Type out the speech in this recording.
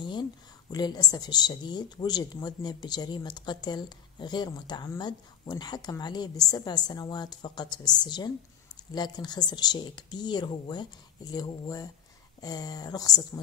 وللأسف الشديد وجد مذنب بجريمة قتل غير متعمد وانحكم عليه ب7 سنوات فقط في السجن، لكن خسر شيء كبير هو اللي هو رخصة.